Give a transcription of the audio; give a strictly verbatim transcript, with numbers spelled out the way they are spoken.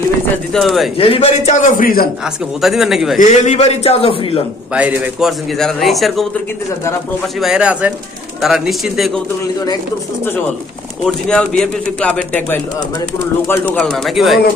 Delivery charge দিতে হবে ভাই। ডেলিভারি চার্জও ফ্রি যান। আজকে হোতা দিবেন নাকি ভাই? ডেলিভারি চার্জও ফ্রি লন। বাইরে ভাই করছেন কি? যারা রেসার কবুতর কিনতে চান, যারা প্রবাসী ভাইয়েরা আছেন, তারা নিশ্চিন্তে এই কবুতরগুলো নিতে পারেন, একদম সুস্থ সবল, অরিজিনাল বিএফএফ ক্লাবের ট্যাগ ভাই, আহ, মানে কোনো লোকাল টোকাল না, নাকি ভাই?